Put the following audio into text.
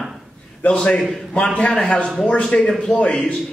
They'll say, Montana has more state employees